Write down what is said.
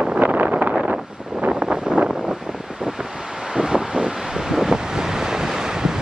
(no speech)